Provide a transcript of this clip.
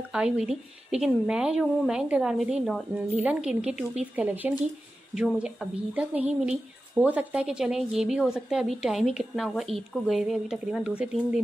आई हुई थी, लेकिन मैं जो हूँ मैं इंतज़ार में थी लीलन के इनके 2 पीस कलेक्शन की, जो मुझे अभी तक नहीं मिली। हो सकता है कि चलें, ये भी हो सकता है अभी टाइम ही कितना हुआ ईद को गए हुए, अभी तकरीबन 2 से 3 दिन।